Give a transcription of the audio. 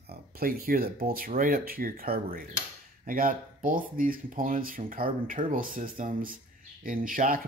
plate here that bolts right up to your carburetor. I got both of these components from Carbon Turbo Systems in